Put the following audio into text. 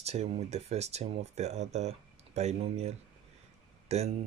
Term with the first term of the other binomial, then.